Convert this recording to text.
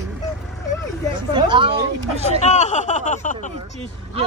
Oh.